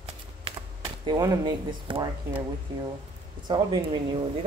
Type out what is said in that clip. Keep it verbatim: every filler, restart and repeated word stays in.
They want to make this work here with you. It's all been renewed.